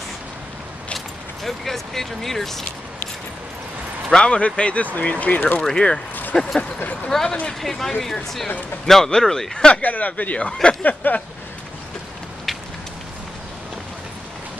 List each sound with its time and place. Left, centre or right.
0.9 s speech: centre
4.1 s speech: left
6.3 s speech: centre
9.8 s speech: left
10.8 s speech: left